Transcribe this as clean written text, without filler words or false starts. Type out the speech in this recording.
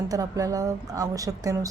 नंतर आपल्याला आवश्यकतेनुसार.